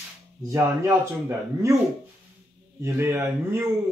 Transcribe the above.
Yog nyob rua ntawm nyuj, yog li nyuj.